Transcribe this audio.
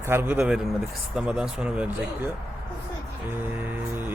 Kargo da verilmedi. Kısıtlamadan sonra verecek diyor.